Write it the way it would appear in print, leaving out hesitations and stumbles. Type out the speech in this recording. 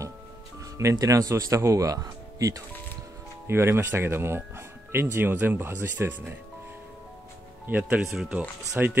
メンテナンスをした方がいいと言われましたけども、エンジンを全部外してですね、やったりすると最低。